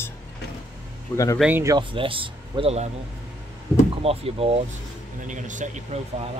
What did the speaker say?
We're going to range off this with a level, come off your boards, and then you're going to set your profile.